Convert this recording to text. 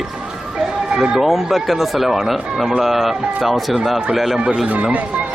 ഇത് ഗോംബക് എന്ന സ്ഥലമാണ്. നമ്മൾ താമസിച്ചിരുന്ന കുലാലംപൂരിൽ നിന്നും.